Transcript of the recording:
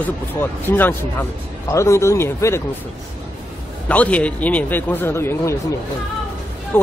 是不错的，经常请他们，好多东西都是免费的，公司老铁也免费，公司很多员工也是免费的。不。